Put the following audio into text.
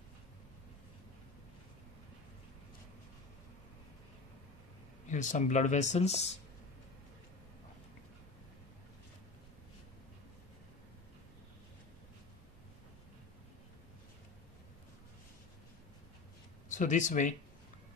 Here's some blood vessels. So this way.